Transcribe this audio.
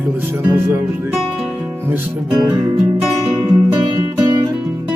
Лися назавжди ми з тобою.